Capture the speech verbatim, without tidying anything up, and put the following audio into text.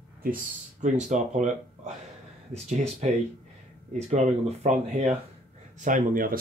This green star polyp, this G S P, is growing on the front here, same on the other